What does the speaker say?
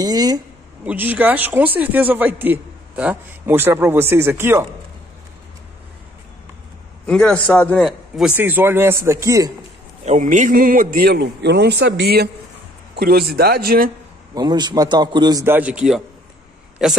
E o desgaste com certeza vai ter, tá? Mostrar pra vocês aqui, ó. Engraçado, né? Vocês olham essa daqui, é o mesmo modelo. Eu não sabia. Curiosidade, né? Vamos matar uma curiosidade aqui, ó. Essa